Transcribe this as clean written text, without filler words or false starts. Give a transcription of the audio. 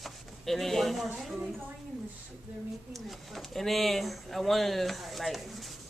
And then I wanted to like.